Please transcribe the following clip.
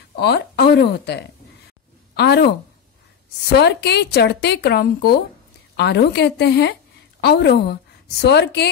और अवरोह होता है। आरोह, स्वर के चढ़ते क्रम को आरोह कहते हैं। अवरोह, स्वर के